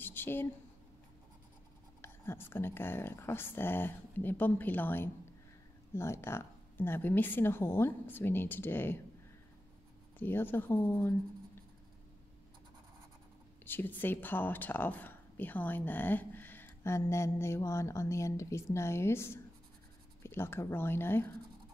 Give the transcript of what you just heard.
His chin, and that's going to go across there in a bumpy line like that. Now we're missing a horn, so we need to do the other horn, which you would see part of behind there, and then the one on the end of his nose, a bit like a rhino.